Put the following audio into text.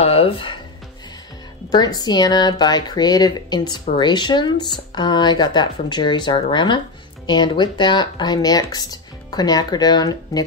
Of Burnt Sienna by Creative Inspirations. I got that from Jerry's Artarama. And with that, I mixed quinacridone